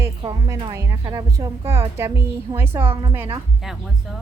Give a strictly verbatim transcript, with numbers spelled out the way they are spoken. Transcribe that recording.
ของแม่หน่อยนะคะท่านผู้ชมก็จะมีหวยซองเนาะแม่เนาะ จ้าหัวซอ